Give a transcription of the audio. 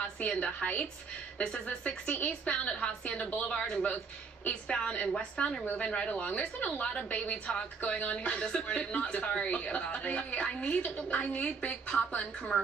Hacienda Heights. This is the 60 eastbound at Hacienda Boulevard, and both eastbound and westbound are moving right along. There's been a lot of baby talk going on here this morning. I'm not sorry about it. I need Big Papa in commercials.